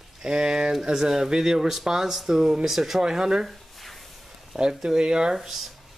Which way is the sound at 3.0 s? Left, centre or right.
Right.